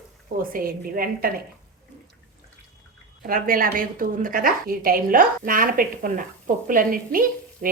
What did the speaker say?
పోసేయండి వెంటనే. రవ్వ ఎలా వేగుతూ ఉంది కదా, ఈ టైంలో నానబెట్టుకున్న పప్పులన్నింటినీ.